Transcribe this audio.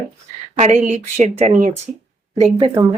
আর এই লিপ শেডটা নিয়েছি, দেখবে তোমরা।